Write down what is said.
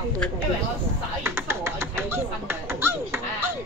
因為我11月7號我去睇醫生嘅，啊。